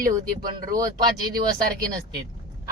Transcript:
होती, पण रोज पाचही दिवस सारखे नसते.